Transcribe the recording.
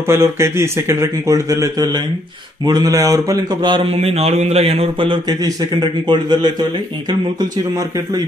రూపాయల వరకు అయితే ఈ సెకండ్ రకం క్వాలిటీ ధరలు అయితే వెళ్ళాయి. 350 రూపాయలు ఇంకా ప్రారంభమై 480 రూపాయల వరకు అయితే ఈ సెకండ్ రకం క్వాలిటీ ధరలు అయితే వెళ్ళాయి. ఇంకా ములకలచెరువు మార్కెట్లో ఈ